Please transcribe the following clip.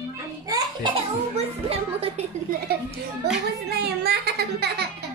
Ubus na muna. Ubus na yung mama.